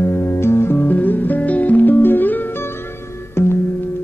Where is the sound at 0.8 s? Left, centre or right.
Left.